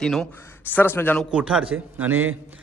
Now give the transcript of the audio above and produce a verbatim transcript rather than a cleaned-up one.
નો સરસ મજાનો કોઠાર છે અને.